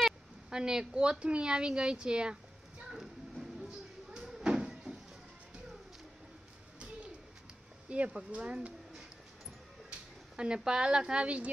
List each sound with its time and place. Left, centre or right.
0.5 s a woman's voice: centre
2.9 s a sound: centre
4.1 s cupboard open or close: centre
4.6 s a sound: centre
7.9 s speech: right
9.8 s speech: centre